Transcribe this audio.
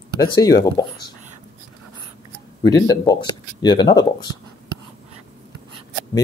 Let's say you have a box. Within that box, you have another box.